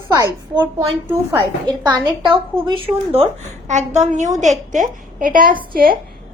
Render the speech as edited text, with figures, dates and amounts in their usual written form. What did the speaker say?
5, 4.25। এর কানেরটাও খুবই সুন্দর, একদম নিউ দেখতে। এটা আসছে।